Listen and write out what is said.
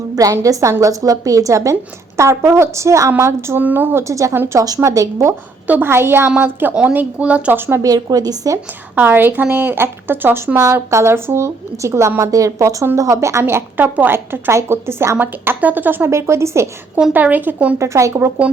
ব্র্যান্ডের সানগ্লাসগুলো পেয়ে যাবেন। তারপর হচ্ছে আমার জন্য হচ্ছে যে এখন আমি চশমা দেখব। তো ভাইয়া আমাকে অনেকগুলো চশমা বের করে দিছে। আর এখানে একটা চশমা কালারফুল যেগুলো আমাদের পছন্দ হবে, আমি একটার পর একটা ট্রাই করতেছি। আমাকে এত এত চশমা বের করে দিছে, কোনটা রেখে কোনটা ট্রাই করবো, কোন।